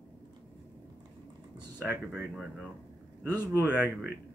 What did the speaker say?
This is aggravating right now. This is really aggravating.